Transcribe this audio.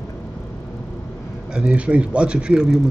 And he explains what's the fear of human.